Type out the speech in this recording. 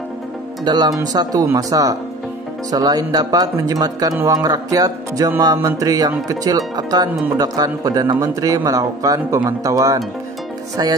Dalam satu masa. Selain dapat menjimatkan wang rakyat, jemaah menteri yang kecil akan memudahkan Perdana Menteri melakukan pemantauan. Saya.